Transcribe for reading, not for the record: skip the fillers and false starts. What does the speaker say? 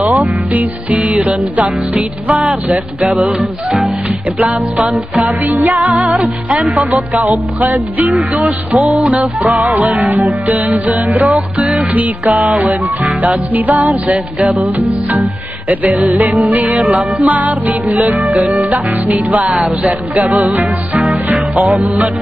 Officieren, dat is niet waar, zegt Goebbels. In plaats van caviar en van vodka opgediend door schone vrouwen, moeten ze een droog kuchie kauwen. Dat is niet waar, zegt Goebbels. Het wil in Nederland maar niet lukken, dat is niet waar, zegt Goebbels. Om het